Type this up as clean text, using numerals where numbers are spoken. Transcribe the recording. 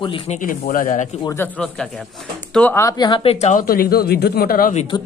लिखने के लिए बोला जा रहा है कि ऊर्जा स्रोत क्या क्या है। तो आप यहाँ पे चाहो तो लिख दो विद्युत मोटर और विद्युत।